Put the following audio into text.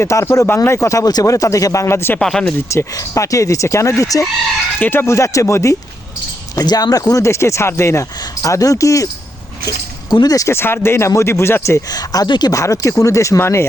তারপরে বাংলায় কথা বলছে বলে তাদেরকে বাংলাদেশে পাঠিয়ে দিচ্ছে। কেন দিচ্ছে? এটা বোঝাচ্ছে মোদি যে আমরা কোনো দেশকে ছাড় দেই না। আদৌ কি কোনো দেশকে ছাড় দেয় না মোদি বোঝাচ্ছে। আদৌ কি ভারতকে কোনো দেশ মানে?